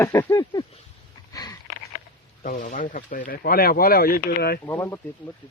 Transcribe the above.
ต้องระวังครับ ใส่ไป พอแล้ว พอแล้ว อย่าจุดเลย บ่ มันบ่ติด บ่ติด